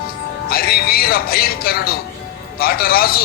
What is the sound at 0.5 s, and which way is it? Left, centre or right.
Speech, left.